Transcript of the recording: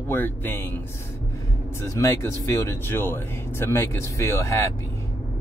Outward things to make us feel the joy, to make us feel happy.